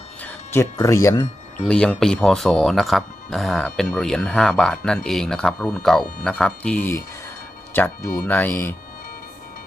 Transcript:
7เหรียญเรียงปีพศนะครับ เป็นเหรียญ5บาทนั่นเองนะครับ รุ่นเก่านะครับที่ จัดอยู่ใน